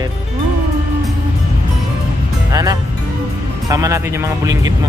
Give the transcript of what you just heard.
Anak, sama natin yung mga bulinggit mo.